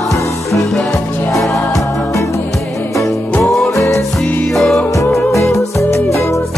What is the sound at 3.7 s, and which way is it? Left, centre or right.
Music, left.